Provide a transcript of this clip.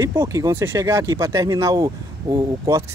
Bem pouquinho, quando você chegar aqui para terminar o corte.